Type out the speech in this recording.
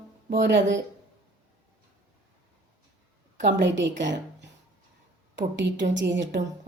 പോലെ അത് കംപ്ലീറ്റ് ചെയ്യിക്കാറ്, പൊട്ടിയിട്ടും ചീഞ്ഞിട്ടും.